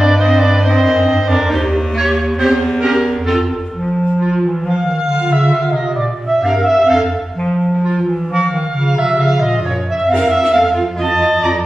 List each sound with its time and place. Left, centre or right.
0.0 s music: centre
2.0 s clarinet: centre
5.3 s music: centre
7.8 s clarinet: centre
9.1 s music: centre